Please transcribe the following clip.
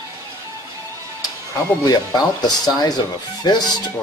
Probably about the size of a fist.